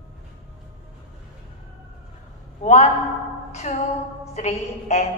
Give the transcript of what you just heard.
1, 2, 3, and.